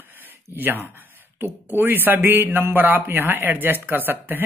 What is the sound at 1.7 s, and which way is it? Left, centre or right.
Speech, right.